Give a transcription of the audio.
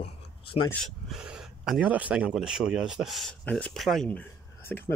It's nice. And the other thing I'm going to show you is this, and it's Prime. I think I've